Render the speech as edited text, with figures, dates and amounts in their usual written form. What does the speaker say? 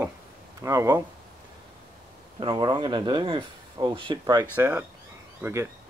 Oh well, don't know what I'm going to do if all shit breaks out. We get